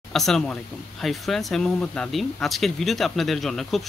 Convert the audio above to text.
আসসালামু আলাইকুম। Hi friends, আমি মোহাম্মদ নাদিম। আজকের ভিডিওতে আপনাদের জন্য খুব